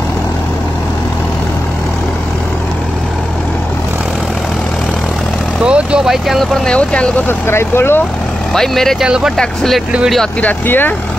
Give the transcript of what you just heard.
तो जो भाई चैनल पर नए हो चैनल को सब्सक्राइब कर लो भाई, मेरे चैनल पर ट्रैक्टर से रिलेटेड वीडियो आती रहती है।